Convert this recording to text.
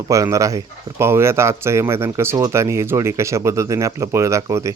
पळणार आहे. तर पाहूयात आजचं हे मैदान कसं होतं आणि ही जोडी कशा पद्धतीने आपलं पळ दाखवते.